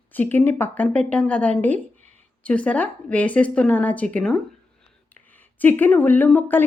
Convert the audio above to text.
చికెన్ని పక్కన పెట్టాం కదండి, చూసారా, వేసేస్తున్నాను ఆ చికెను. చికెన్ ఉల్లి ముక్కలు.